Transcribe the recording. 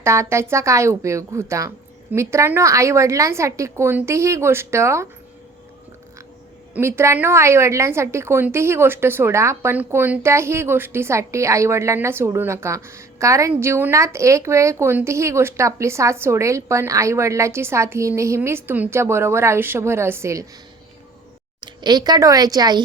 आता त्याचा काय उपयोग होता? मित्रांनो, आईवडिलांसाठी कोणतीही गोष्ट सोडा, पण कोणत्याही गोष्टीसाठी आईवडिलांना सोडू नका. कारण जीवनात एक वेळ कोणतीही गोष्ट आपली साथ सोडेल, पण आईवडिलाची साथ ही नेहमीच तुमच्याबरोबर आयुष्यभर असेल. एका डोळ्याची आई.